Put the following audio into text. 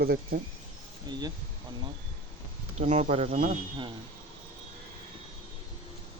দেখতে। এই যে অন্য। এটা নর পায়রাটা না? হ্যাঁ।